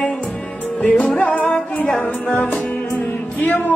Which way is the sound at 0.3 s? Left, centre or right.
Left.